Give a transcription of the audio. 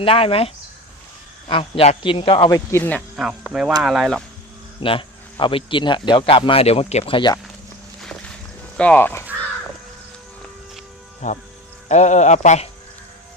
ได้ไหม เอาอยากกินก็เอาไปกินเนี่ยเอาไม่ว่าอะไรหรอก นะเอาไปกินฮะเดี๋ยวกลับมาเดี๋ยวมาเก็บขยะ ก็ ครับ เออเออเอาไป